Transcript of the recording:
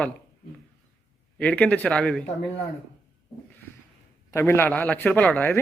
ఏడికేం తెచ్చారు ఆవిది? తమిళనాడు. తమిళనాడా? 1,00,000 రూపాయలు పడ్డా ఇది?